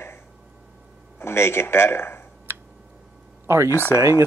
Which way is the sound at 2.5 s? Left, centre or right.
Right.